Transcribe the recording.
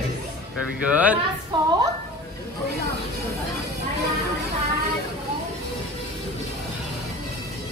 Very good. Last fold.